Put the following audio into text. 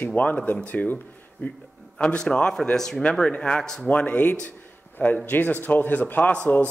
He wanted them to. I'm just going to offer this. Remember in Acts 1:8, Jesus told his apostles,